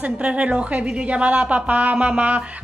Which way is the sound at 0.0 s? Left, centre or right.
Right.